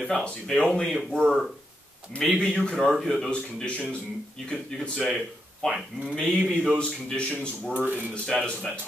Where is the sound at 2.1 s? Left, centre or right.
Centre.